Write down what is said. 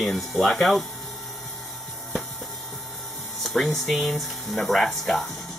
Blackout. Springsteen's Nebraska.